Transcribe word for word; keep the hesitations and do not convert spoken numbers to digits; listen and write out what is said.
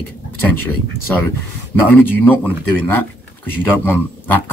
Potentially. So not only do you not want to be doing that, because you don't want that.